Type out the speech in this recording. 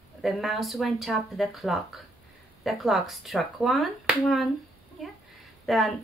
The mouse went up the clock. The clock struck one, one, yeah. Then